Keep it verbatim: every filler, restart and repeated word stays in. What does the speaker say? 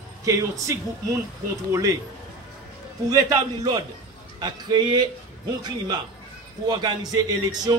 ke yon ti gwoup moun kontwole. Pou retabli lòd ak kreye bon klima pou òganize eleksyon.